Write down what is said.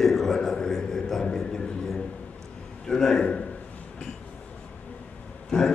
Khỏi là người daaih mienh nyei mienh. Chỗ này Thái.